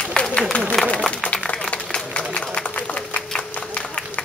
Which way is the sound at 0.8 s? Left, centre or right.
Centre.